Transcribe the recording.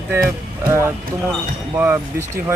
তুমুল বৃষ্টি হয়।